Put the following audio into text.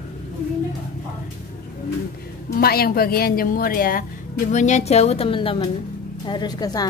Emak yang bagian jemur ya. Jemurnya jauh teman-teman, harus ke sana.